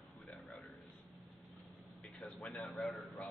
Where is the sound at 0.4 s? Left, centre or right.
Centre.